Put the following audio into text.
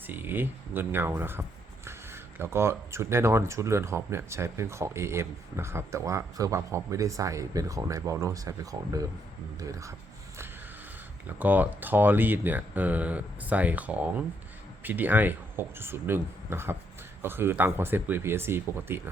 สีเงินเงานะครับ แล้วก็ชุดแน่นอนชุดเรือน hop เนี่ยใช้เป็นของ AM นะครับ แต่ว่าเครื่องปั๊ม hop ไม่ได้ใส่เป็นของนายบอลโนใช้เป็นของเดิมเลยนะครับ แล้วก็ท่อรีดเนี่ยใส่ของ PDI 6.01 นะครับ ก็คือตามคอนเซ็ปต์ปืน PSC ปกตินะ